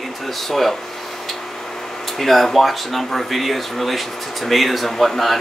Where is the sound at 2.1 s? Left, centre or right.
Centre.